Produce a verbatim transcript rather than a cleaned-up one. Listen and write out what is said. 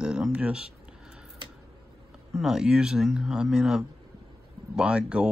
That I'm just I'm not using. I mean, I buy gold.